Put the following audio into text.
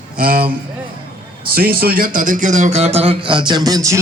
Swing soldier, তাদেরকেও তারা champion ছিল।